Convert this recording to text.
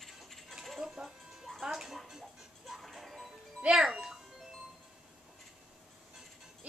There we go.